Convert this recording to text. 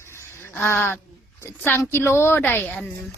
ชั่งกิโลได้อัน